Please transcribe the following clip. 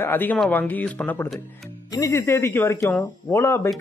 அதிகமாக வாங்கி யூஸ் பண்ணப்படுது. இன்னைக்கு தேதிக்கு வரைக்கும் ஓலா பைக்.